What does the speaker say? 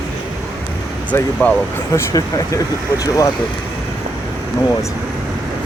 Заїбало, коротше, відпочивати. Ну ось.